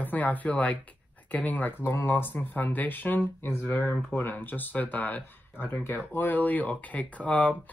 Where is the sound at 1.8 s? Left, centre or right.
Left.